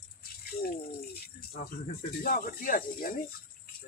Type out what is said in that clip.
Oh. Ya, gede aja ya nih.